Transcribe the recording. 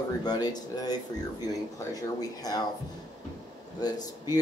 Everybody, today for your viewing pleasure we have this